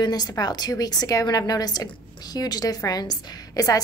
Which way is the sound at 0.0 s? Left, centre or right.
Left.